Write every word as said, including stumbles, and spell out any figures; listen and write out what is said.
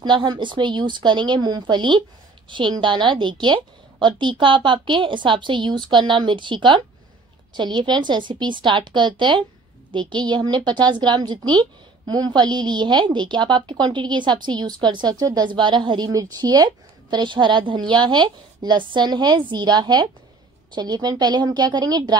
उतना हम इसमें यूज़ करेंगे मूंगफली, शेंगदाना। देखिए, और तीखा आप आपके हिसाब से यूज़ करना मिर्ची का। चलिए friends, recipe start करते हैं। देखिए, ये हमने पचास ग्राम जितनी मूंगफली ली है। देखिए, आप आपके क्वांटिटी के हिसाब से यूज़ कर सकते हो। दस बारह हरी मिर्ची है, फ्रेश हरा धनिया है, लहसुन है, जीरा है। चलिए फ्रेंड, पहले हम क्या करेंगे, ड्राई।